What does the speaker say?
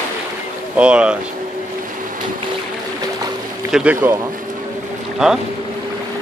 Oh là là. Quel décor, hein? Hein?